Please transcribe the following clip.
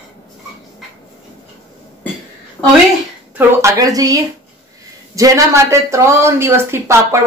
હવે થોડું આગળ જઈએ, જેના માટે 3 દિવસથી પાપડ.